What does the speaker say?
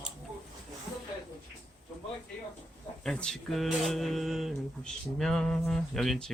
네, 지금 보시면 여긴 지금.